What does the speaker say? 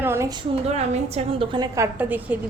অনেক সুন্দর। আমি হচ্ছে এখন দোকানে কার্ডটা দেখিয়ে দিব।